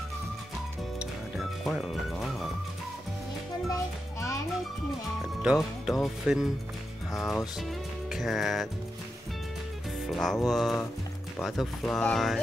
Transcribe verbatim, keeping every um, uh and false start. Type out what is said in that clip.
Ah, there are quite a lot. You can make anything. A dog, dolphin, house, cat, flower, butterfly.